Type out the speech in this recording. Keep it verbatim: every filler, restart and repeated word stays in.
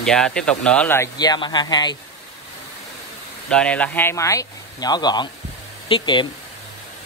Và tiếp tục nữa là Yamaha hai. Đời này là hai máy, nhỏ gọn, tiết kiệm.